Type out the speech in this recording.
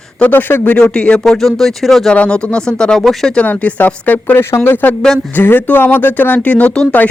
তো দর্শক, ভিডিওটি এ পর্যন্তই ছিল। যারা নতুন আছেন তারা অবশ্যই চ্যানেলটি সাবস্ক্রাইব করে সঙ্গেই থাকবেন। যেহেতু আমাদের চ্যানেলটি নতুন, তাই।